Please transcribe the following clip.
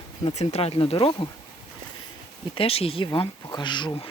На центральну дорогу і теж її вам покажу.